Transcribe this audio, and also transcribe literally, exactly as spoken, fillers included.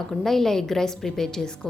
కాకుండా ఇలా egg rice prepare చేసుకో.